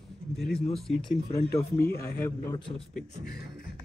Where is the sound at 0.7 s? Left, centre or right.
Centre.